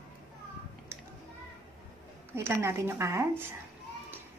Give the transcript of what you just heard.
Wait lang natin yung ads.